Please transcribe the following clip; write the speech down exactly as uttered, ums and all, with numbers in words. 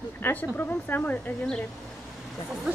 Аз ще пробвам само един ред.